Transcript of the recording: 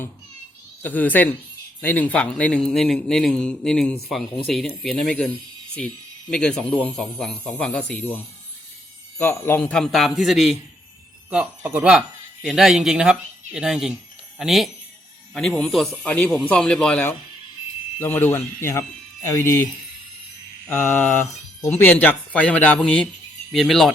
ก็คือเส้นในหนึ่งฝั่งในหนึ่งฝั่งของสีเนี่ยเปลี่ยนได้ไม่เกินสี่ไม่เกินสองดวงสองฝั่งสองฝั่งก็สี่ดวง ก็ลองทำตามทฤษฎี ก็ปรากฏว่าเปลี่ยนได้จริง ๆ นะครับ เปลี่ยนได้จริงๆอันนี้ผมตรวจอันนี้ผมซ่อมเรียบร้อยแล้ว เรามาดูกันเนี่ยครับ LED ผมเปลี่ยนจากไฟธรรมดาพวกนี้เปลี่ยนเป็นหลอด